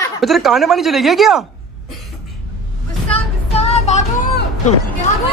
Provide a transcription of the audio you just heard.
तेरे कान में पानी चले गया क्या? गुस्सा गुस्सा बाबू।